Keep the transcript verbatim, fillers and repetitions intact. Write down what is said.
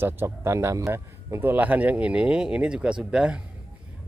Cocok tanam. Untuk lahan yang ini, ini juga sudah.